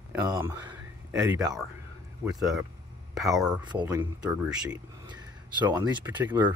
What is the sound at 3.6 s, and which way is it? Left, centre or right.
Speech, centre.